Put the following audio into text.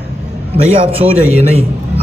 भैया आप सो जाइए। नहीं।